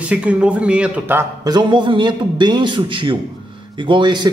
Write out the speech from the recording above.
Ficam em movimento, tá? Mas é um movimento bem sutil. Igual esse.